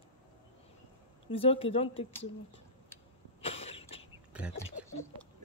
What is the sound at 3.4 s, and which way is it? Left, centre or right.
Cough, centre.